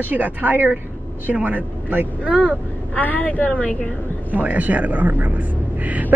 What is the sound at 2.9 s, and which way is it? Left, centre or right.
Speech, left.